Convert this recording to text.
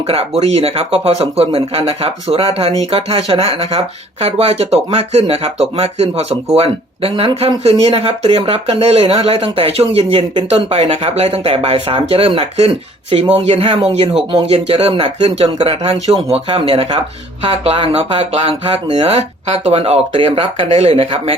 กระบุรีนะครับก็พอสมควรเหมือนกันนะครับสุราษฎร์ธานีก็ท่าชนะนะครับคาดว่าจะตกมากขึ้นนะครับตกมากขึ้นพอสมควร ดังนั้นค่ำคืนนี้นะครับเตรียมรับกันได้เลยนะไล่ตั้งแต่ช่วงเย็นๆเป็นต้นไปนะครับไล่ตั้งแต่บ่าย3จะเริ่มหนักขึ้น4โมงเย็น5โมงเย็น6โมงเย็นจะเริ่มหนักขึ้นจนกระทั่งช่วงหัวค่ำเนี่ยนะครับภาคกลางเนาะภาคกลางภาคเหนือ ภาคตะวันออกเตรียมรับกันได้เลยนะครับแม้